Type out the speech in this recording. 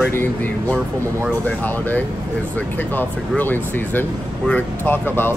Celebrating the wonderful Memorial Day holiday is the kickoff to grilling season. We're going to talk about